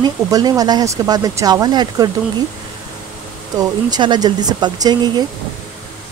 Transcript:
उबलने वाला है, उसके बाद मैं चावल ऐड कर दूँगी, तो इंशाल्लाह जल्दी से पक जाएंगे ये।